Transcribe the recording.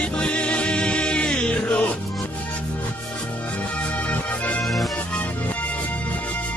Миру.